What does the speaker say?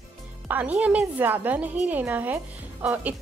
पानी हमें ज़्यादा नहीं लेना है।